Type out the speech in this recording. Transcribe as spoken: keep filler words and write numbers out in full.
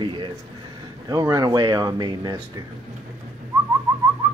He is. Don't run away on me, mister.